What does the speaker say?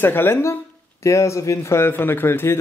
Der Kalender, der ist auf jeden Fall von der Qualität